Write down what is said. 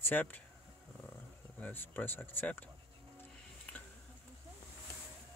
Accept. Let's press accept.